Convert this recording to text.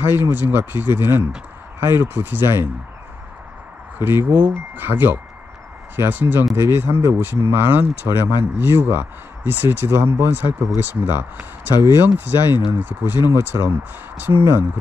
하이리무진과 비교되는 하이루프 디자인, 그리고 가격, 기아 순정 대비 350만원 저렴한 이유가 있을지도 한번 살펴보겠습니다. 자, 외형 디자인은 이렇게 보시는 것처럼 측면